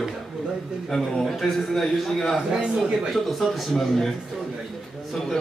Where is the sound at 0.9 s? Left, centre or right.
Centre.